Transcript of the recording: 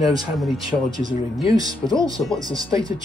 Knows how many chargers are in use, but also what's the state of